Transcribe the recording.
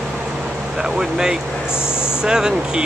That would make 7 key